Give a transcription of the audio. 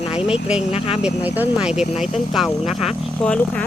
ไหนไม่เกร็งนะคะ แบบไหนต้นใหม่แบบไหนต้นเก่านะคะพอลูกค้า